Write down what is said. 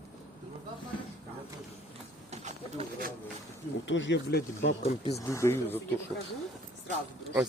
Два порошка. Отож я, блядь, бабкам пизду даю за то, що Выхожу, сразу.